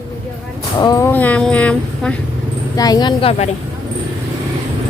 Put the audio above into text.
โอ้ งามงาม มา จ่ายเงินก่อนบัดนี้